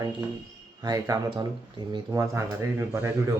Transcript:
आणखी आहे कामं चालू, ते मी तुम्हाला सांगणार आहे. मी बऱ्याच व्हिडिओ.